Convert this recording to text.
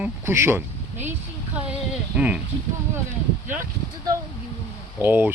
쿠션. 레이싱카의 뒷부분을 그냥 이렇게 뜯어온 기분이야.